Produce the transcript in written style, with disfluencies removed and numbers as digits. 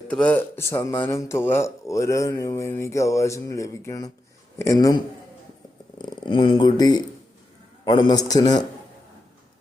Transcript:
എത്ര ശതമാനം തുക ഓരോ നോമിനിക്ക് അവകാശം ലഭിക്കണം എന്നും മുൻകൂട്ടി ഉടമസ്ഥന്.